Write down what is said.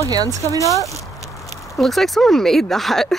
Hands coming up. Looks like someone made that.